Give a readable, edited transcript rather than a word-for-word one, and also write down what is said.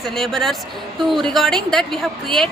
Laborers to regarding that we have created.